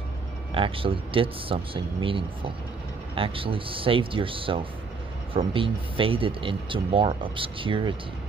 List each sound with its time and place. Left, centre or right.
0.5 s speech: right